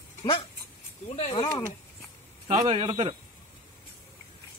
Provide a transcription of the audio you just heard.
സാധാ ഇടത്തരം.